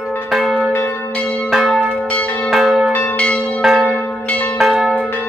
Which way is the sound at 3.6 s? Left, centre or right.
Centre.